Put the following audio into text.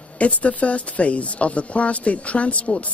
It's the first phase of the Kwara State Transport